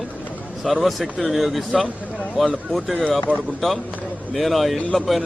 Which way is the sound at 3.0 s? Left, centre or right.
Left.